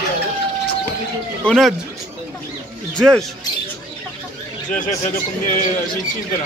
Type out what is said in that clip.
هنا الدجاج. الدجاجات هذوك 200 درهم.